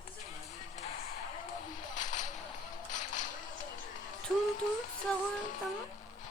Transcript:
Tung tung sahur tamam.